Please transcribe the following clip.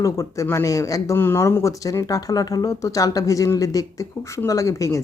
করতে, মানে একদম নরম করতে চাইনি, একটু আঠালো আঠালো। তো চালটা ভেজে নিলে দেখতে খুব সুন্দর লাগে ভেঙে।